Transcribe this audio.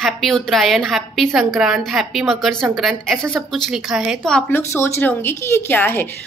Happy Uttarayan, happy Sankrant, happy Makar Sankrant, ऐसा सब कुछ लिखा है। तो आप लोग सोच रहे होंगे कि ये क्या है।